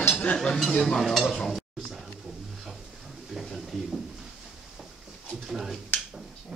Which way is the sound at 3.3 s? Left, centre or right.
Centre.